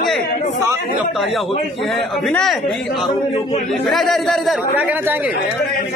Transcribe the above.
7 गिरफ्तारियां हो चुकी हैं। विनय भी आरोपियों को विनय इधर इधर इधर क्या कहना चाहेंगे?